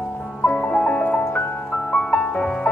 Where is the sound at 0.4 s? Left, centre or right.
Centre.